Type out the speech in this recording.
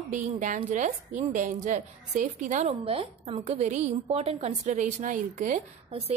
Being dangerous in danger. Safety தான் ரொம்ப நமக்கு வெரி இம்பார்ட்டன்ட் கன்சிடரேஷனாக இருக்குது. அது.